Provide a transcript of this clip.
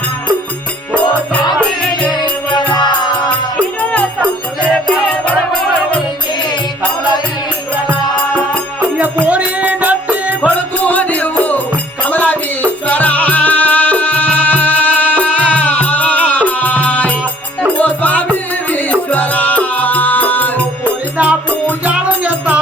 ఓ స్వామి ఈశ్వరా. ఇక కోరినట్టి కొడుకు నీవు కమలవీశ్వరా, ఓ స్వామి ఈశ్వరా. కోరిన పూజలు చేస్తా.